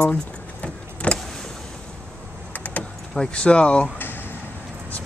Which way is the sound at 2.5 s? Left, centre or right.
Left.